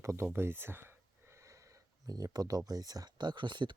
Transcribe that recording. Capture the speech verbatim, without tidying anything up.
Подобається. Мені подобається. Так що слідкуйте.